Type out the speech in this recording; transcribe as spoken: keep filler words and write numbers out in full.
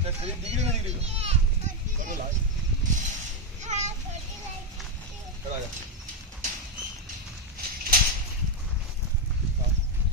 Degree ना degree. चला।